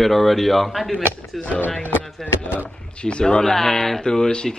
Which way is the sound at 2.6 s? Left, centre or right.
Left.